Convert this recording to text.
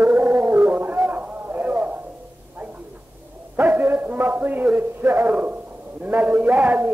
فجرة مصير الشعر مليان.